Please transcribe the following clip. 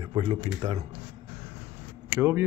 Después lo pintaron. Quedó bien.